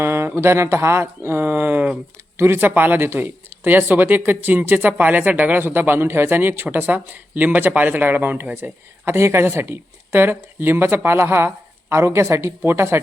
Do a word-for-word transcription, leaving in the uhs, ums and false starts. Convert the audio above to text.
उदाहरणार्थ हा अ, तुरीचा पाला देतोय, तर यासोबत एक चिंचेचा पाल्याचा डगळासुद्धा बांधून ठेवायचा आणि एक छोटासा लिंबाच्या पाल्याचा डगळा बांधून ठेवायचा आहे. आता हे कशासाठी? तर लिंबाचा पाला हा आरोग्यासाठी, पोटासाठी.